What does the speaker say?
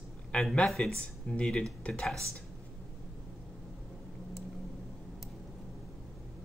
and methods needed to test.